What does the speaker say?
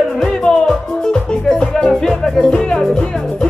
El ritmo y que siga la fiesta, que siga, que siga, que siga.